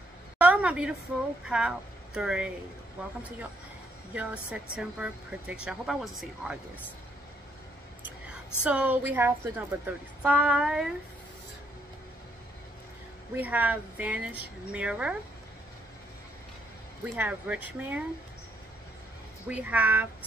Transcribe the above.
Hello, my beautiful pile 3. Welcome to your September prediction. I hope I wasn't saying August. So we have the number 35. We have Vanish Mirror. We have Rich Man. We have